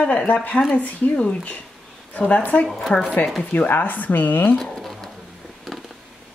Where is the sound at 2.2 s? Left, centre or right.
Left.